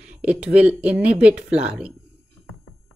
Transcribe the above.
It will inhibit flowering.